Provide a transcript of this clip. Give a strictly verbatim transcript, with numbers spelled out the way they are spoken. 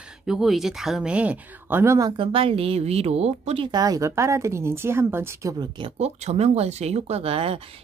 요거 이제 다음에 얼마만큼 빨리 위로 뿌리가 이걸 빨아들이는지 한번 지켜볼게요. 꼭 저면관수의 효과가